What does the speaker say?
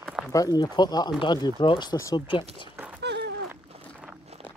I bet you put that on Dad, you broached the subject.